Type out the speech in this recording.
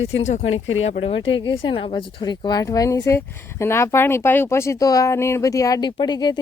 જો ઘણી ખરી આપણે વઢાઈ ગઈ છે ને આ બાજુ થોડીક વાઢવાની છે. અને આ પાણી પાયું પછી તો આ નીણ બધી આડી પડી ગઈ હતી.